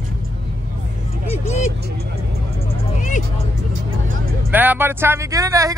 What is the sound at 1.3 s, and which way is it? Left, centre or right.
Vehicle, centre.